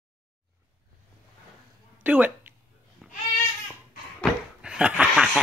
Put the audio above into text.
Do it.